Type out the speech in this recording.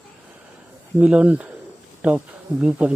Milon top view point.